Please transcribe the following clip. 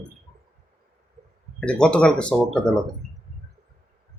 আচ্ছা, গতকালকে সবকটা তেলাওয়াত।